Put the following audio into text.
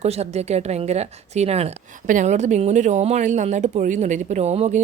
ഛർദിയൊക്കെ ആയിട്ട് ഭയങ്കര സീനാണ്. അപ്പോൾ ഞങ്ങളടുത്ത് ബിങ്കുവിന് രോമമാണെങ്കിലും നന്നായിട്ട് പൊഴിയുന്നുണ്ട്. ഇനിയിപ്പോൾ രോമമൊക്കെ.